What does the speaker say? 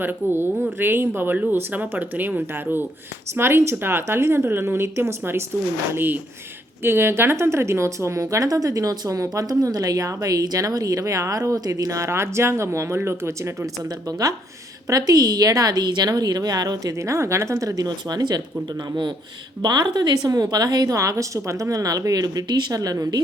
వరకు రేయింబవళ్ళు శ్రమ పడుతూనే ఉంటారు. స్మరించుట, తల్లిదండ్రులను నిత్యము స్మరిస్తూ ఉండాలి. గణతంత్ర దినోత్సవము. గణతంత్ర దినోత్సవము 1950 జనవరి 26వ తేదీన రాజ్యాంగము అమల్లోకి వచ్చినటువంటి సందర్భంగా ప్రతి ఏడాది జనవరి 26వ తేదీన గణతంత్ర దినోత్సవాన్ని జరుపుకుంటున్నాము. భారతదేశము 15 ఆగస్టు 1947 బ్రిటిషర్ల నుండి.